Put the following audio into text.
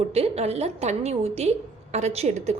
போட்டு நல்லா தண்ணி ஊற்றி அரைச்சி எடுத்துக்கணும்.